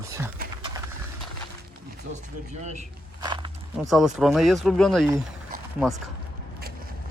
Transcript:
I co stwierdziłeś? No cała strona jest zrobiona i maska.